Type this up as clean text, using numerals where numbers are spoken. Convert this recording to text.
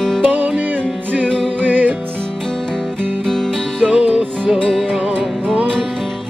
Born into it, so, so wrong.